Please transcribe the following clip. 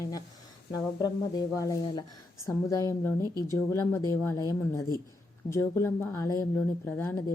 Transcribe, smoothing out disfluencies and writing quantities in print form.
నవబ్రహ్మ దేవాలయాల సముదాయంలోనే ఈ జోగులాంబ దేవాలయం ఉన్నది. జోగులాంబ ఆలయంలోని ప్రధాన.